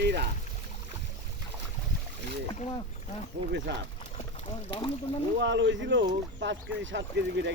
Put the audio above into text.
Professor বোয়াল হয়েছিল 5 KG 7 KG করে।